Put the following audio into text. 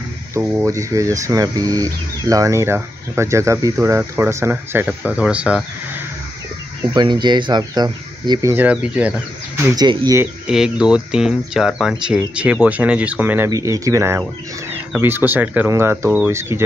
तो वो जिसकी वजह से मैं अभी ला नहीं रहा। मेरे पास जगह भी थोड़ा थोड़ा सा ना सेटअप का थोड़ा सा ऊपर नीचे हिसाब था। ये पिंजरा भी जो है ना नीचे ये 1 2 3 4 5 6 6 पोर्शन है जिसको मैंने अभी एक ही बनाया हुआ है। अभी इसको सेट करूँगा तो इसकी।